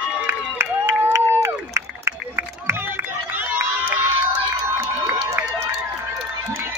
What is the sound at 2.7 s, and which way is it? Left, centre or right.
Run, right.